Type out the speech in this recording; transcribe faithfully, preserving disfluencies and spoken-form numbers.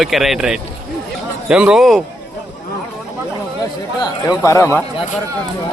Okay, right right. ఏం రో, ఏం పరామా?